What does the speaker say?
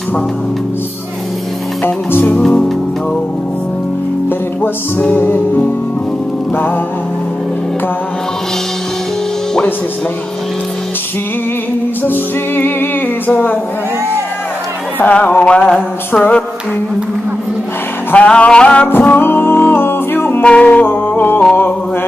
Promise, and to know that it was said by God. What is his name? Jesus, Jesus, how I trust you, how I prove you more.